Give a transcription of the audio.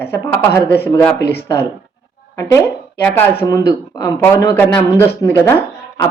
పాపహర దశమిగా పిలుస్తారు. అంటే ఏకాదశి ముందు, పౌర్ణమి కన్నా ముందు వస్తుంది కదా, ఆ.